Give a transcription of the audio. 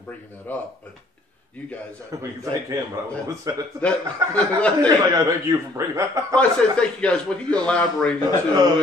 Bringing that up, but you guys, We can thank him, but I won't said it. Like, I thank you for bringing that up. Well, I say thank you guys. What he elaborated to.